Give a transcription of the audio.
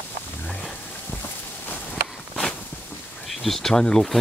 She's just a tiny little thing.